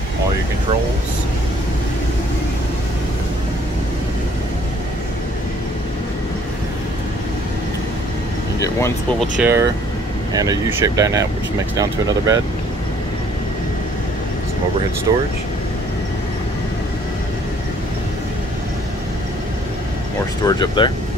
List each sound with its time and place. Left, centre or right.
9.4 s speech: centre
15.1 s speech: centre
20.4 s speech: centre